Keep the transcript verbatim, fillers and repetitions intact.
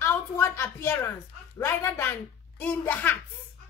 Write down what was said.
Outward appearance rather than in the heart.